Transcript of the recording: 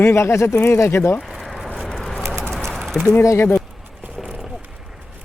তুমি বাকাইছো, তুমি রেখে দাও, তুমি রেখে দাও।